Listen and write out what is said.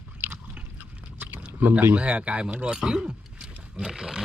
Mâm đình. Hai cài mà rồi xíu.